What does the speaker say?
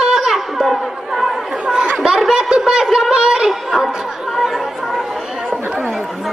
ಹೋಗ. ದರ್ಬೆ ತುಪ್ಪ ಇಸ್ಕೊಂಬ ಹೋಗ್ರಿ. ಆತ್.